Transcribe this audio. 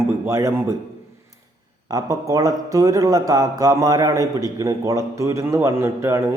വഴമ്പ്. അപ്പോൾ കൊളത്തൂരുള്ള കാക്കാമാരാണ് ഈ പിടിക്കുന്നത്. കൊളത്തൂരിൽ നിന്ന് വന്നിട്ടാണ്